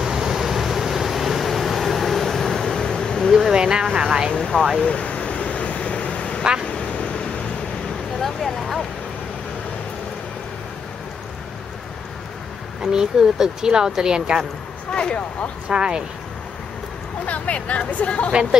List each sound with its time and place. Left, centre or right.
0.0 s vehicle: centre
3.5 s a sound: centre
4.3 s speech: centre
4.8 s a sound: left
8.2 s a sound: centre
12.8 s speech: centre
14.9 s speech: left
15.7 s speech: right
17.3 s speech: left
18.3 s speech: centre